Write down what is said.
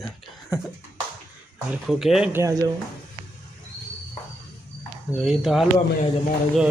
હરખું કે ક્યાં જવું? એ તો હાલવા મળ્યા છે મારે જો.